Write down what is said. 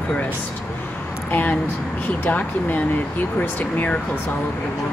Eucharist, and he documented Eucharistic miracles all over the world.